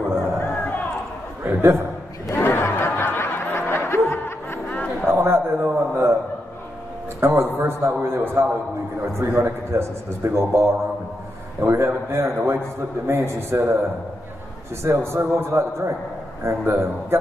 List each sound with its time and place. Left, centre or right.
1.4 s a man's voice: right
2.3 s snicker: left
5.1 s a sound: right
7.2 s a man's voice: right
11.6 s a man's voice: right
14.8 s a man's voice: right